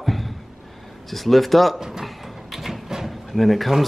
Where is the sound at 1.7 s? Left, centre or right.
Centre.